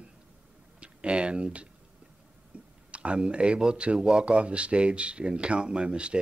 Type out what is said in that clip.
And I'm able to walk off the stage and count my mistakes.